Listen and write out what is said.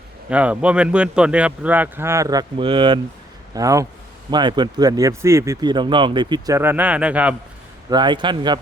บ่แม่นหมื่นต้นเด้ครับ ราคาหลักหมื่นเอาไม่เพื่อนๆ FC พี่ๆน้องๆได้พิจารณานะครับ หลายขั้นครับ